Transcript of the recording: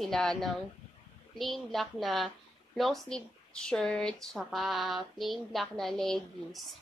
Sila ng plain black na long sleeve shirt, tsaka plain black na leggings.